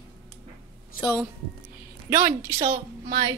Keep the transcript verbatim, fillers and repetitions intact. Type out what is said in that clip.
So, don't so my.